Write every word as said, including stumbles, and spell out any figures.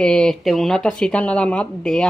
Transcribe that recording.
Este, una tacita nada más de